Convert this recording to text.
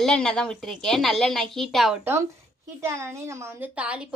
நல்லெண்ணெய் தான் விட்டுருக்கேன். நல்லெண்ணெய் ஹீட் ஆகட்டும். ஹீட் ஆனோடனே நம்ம வந்து தாளிப்பு.